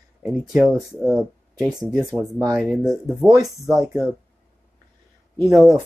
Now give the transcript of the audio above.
And he tells Jason, this one's mine. And the voice is like a, you know, a